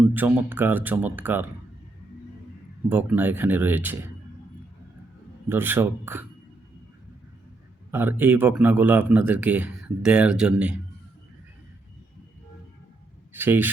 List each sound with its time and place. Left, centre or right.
0.0 s speech: centre
2.9 s speech: centre
5.5 s speech: centre
7.9 s speech: centre
13.3 s speech: centre